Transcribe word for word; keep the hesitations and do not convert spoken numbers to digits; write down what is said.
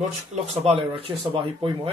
Lok Sabha le Rajya Sabha hi pawimawh.